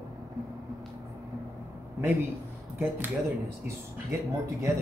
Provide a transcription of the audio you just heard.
Maybe get togetherness is get more together.